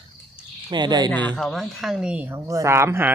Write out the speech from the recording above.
แม่ได้นี่ เขามาทางนี้ของเพิ่น 3 5